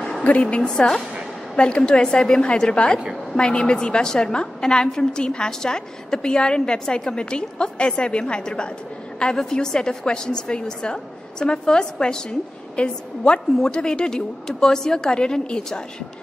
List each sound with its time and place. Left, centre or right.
0.2 s a woman's voice: left
0.6 s a woman's voice: centre